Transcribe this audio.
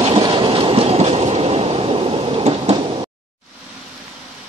(no speech)